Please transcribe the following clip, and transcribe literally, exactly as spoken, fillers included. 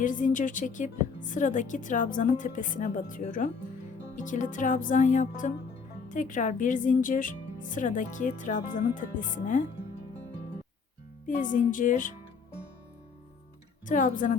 Bir zincir çekip sıradaki trabzanın tepesine batıyorum. İkili trabzan yaptım. Tekrar bir zincir, sıradaki trabzanın tepesine bir zincir, trabzanın.